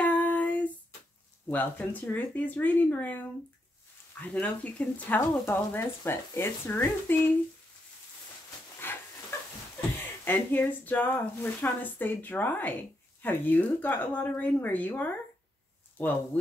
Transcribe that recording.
Guys, welcome to Ruthie's Reading Room. I don't know if you can tell with all this, but it's Ruthie. And here's Jaw. We're trying to stay dry. Have you got a lot of rain where you are? Well,